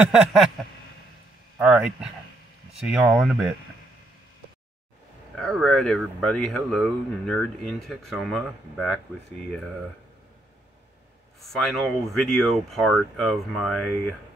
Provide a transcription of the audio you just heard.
Alright, see y'all in a bit. Alright, everybody, hello, Nerd in Texoma, back with the final video part of my